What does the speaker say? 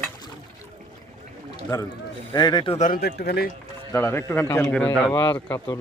ধরেন, এইটা একটু ধরেন তো, একটুখানি দাঁড়ান, একটুখানি খেয়াল করে দাঁড়ান। আবার কাতল।